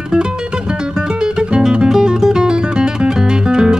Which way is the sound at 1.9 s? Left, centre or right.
Centre.